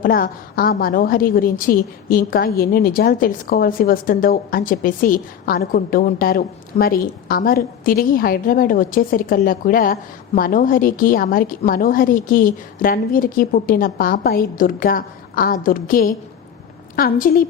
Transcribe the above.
ఆ మనోహరి గురించి ఇంకా ఎన్ని నిజాలు తెలుసుకోవాల్సి వస్తుందో అని చెప్పేసి అనుకుంటూ ఉంటారు. మరి అమర్ తిరిగి హైదరాబాద్ వచ్చేసరికల్లా కూడా మనోహరికి రణ్వీర్కి పుట్టిన పాపాయి దుర్గా. ఆ దుర్గే అంజలి.